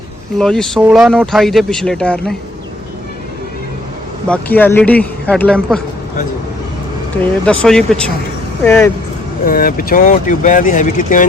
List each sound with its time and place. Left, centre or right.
0.3 s speech: centre
4.3 s speech: centre
7.4 s speech: centre
9.4 s speech: left